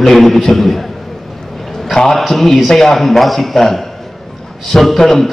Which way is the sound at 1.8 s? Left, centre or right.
Centre.